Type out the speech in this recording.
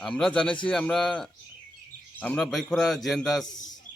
আমরা জানাইছি, আমরা বাইখোরা জেন দাস।